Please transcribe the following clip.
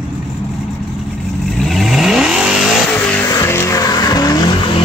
(no speech)